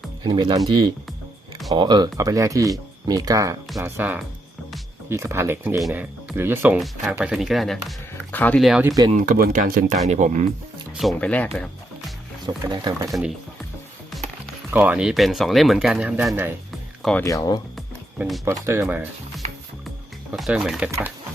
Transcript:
Animate Run ที่ อ๋อเออเอาไปแลกที่เมกาพลาซ่า ที่สะพานเหล็กนั่นเองนะฮะหรือจะส่งทางไปรษณีย์ก็ได้นะ คราวที่แล้วที่เป็นกระบวนการเซนไตเนี่ยผมส่งไปแลกนะครับ ส่งไปแลกทางไปรษณีย์ ก็อันนี้เป็น2เล่มเหมือนกันนะครับด้านใน ก็เดี๋ยว มันมีโปสเตอร์มา โปสเตอร์เหมือนกันปะ